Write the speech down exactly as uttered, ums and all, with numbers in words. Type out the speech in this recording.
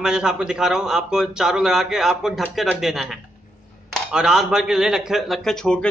मैं जैसा आपको दिखा रहा हूँ, आपको चारों लगा के आपको ढक के रख देना है और रात भर के लिए रखे रखे छोड़ के।